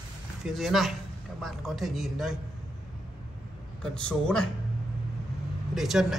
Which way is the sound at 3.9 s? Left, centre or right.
Centre.